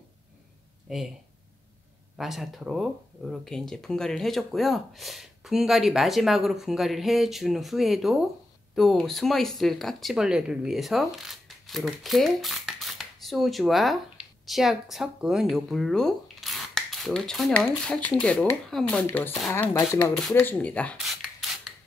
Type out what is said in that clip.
예, 마사토로 이렇게 이제 분갈이를 해줬고요. 마지막으로 분갈이를 해준 후에도 또 숨어있을 깍지벌레를 위해서 이렇게 소주와 치약 섞은 요 물로 또 천연 살충제로 한 번 더 싹 마지막으로 뿌려줍니다.